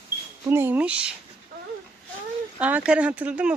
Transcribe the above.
Bu neymiş? Aa, Karen hatırladı mı?